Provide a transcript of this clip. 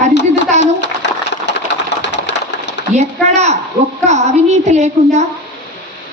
సరిదిద్దుతాను. ఎక్కడ ఒక్క అవినీతి లేకుండా.